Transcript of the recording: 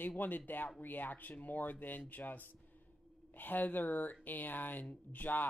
They wanted that reaction more than just Heather and Josh.